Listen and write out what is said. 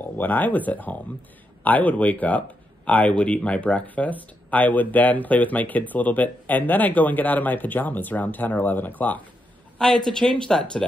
When I was at home, I would wake up, I would eat my breakfast, I would then play with my kids a little bit, and then I'd go and get out of my pajamas around 10 or 11 o'clock. I had to change that today.